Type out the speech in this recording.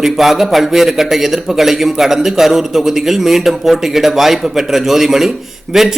குறிப்பாக பல்வேறு கட்ட எதிர்ப்புகளையும் கடந்து கரூர் தொகுதியில் மீண்டும் போட்டியிட வாய்ப்பு பெற்ற ஜோதிமணி வெற்றி.